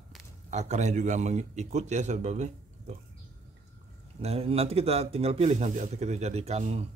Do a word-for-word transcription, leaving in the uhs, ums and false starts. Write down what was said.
Akarnya juga mengikut ya sahabat Babe. Tuh. Nah, nanti kita tinggal pilih nanti atau kita jadikan.